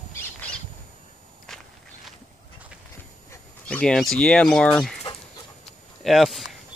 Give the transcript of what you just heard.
Again, it's a Yanmar F.